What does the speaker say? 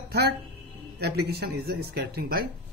Third application is the scattering by